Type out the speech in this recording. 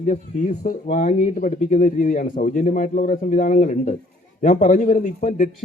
വലിയ ഫീസ് വാങ്ങിയിട്ട് പഠിപ്പിക്കുന്ന രീതിയാണ്. സൗജന്യമായിട്ടുള്ള കുറേ സംവിധാനങ്ങളുണ്ട്. ഞാൻ പറഞ്ഞു വരുന്നത് ഇപ്പം.